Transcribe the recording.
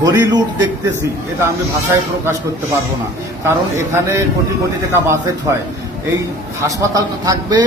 হরিলুট দেখতেছি, এটা আমি ভাষায় প্রকাশ করতে পারবো না। কারণ এখানে কোটি কোটি টাকা বাজেট হয়। এই হাসপাতালটা থাকবে।